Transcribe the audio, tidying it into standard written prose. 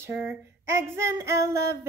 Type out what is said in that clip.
Eggs and elevator.